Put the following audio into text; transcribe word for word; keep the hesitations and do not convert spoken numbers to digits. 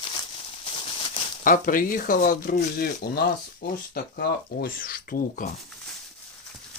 А приїхала, друзі, у нас ось така ось штука.